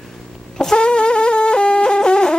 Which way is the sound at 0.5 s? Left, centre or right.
Centre.